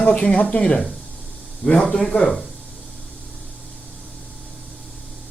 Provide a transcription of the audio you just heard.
삼각형이 합동이래. 왜 합동일까요?